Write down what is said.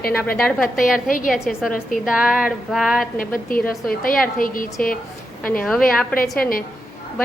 આપણે દાળ ભાત તૈયાર થઈ ગયા છે સરસથી. દાળ ભાત ને બધી રસોઈ તૈયાર થઈ ગઈ છે અને હવે આપણે છે ને.